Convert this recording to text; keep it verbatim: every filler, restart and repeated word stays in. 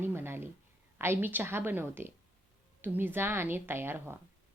म्हणाली, आई, मी चहा बनवते, तुम्ही जा आणि तयार व्हा.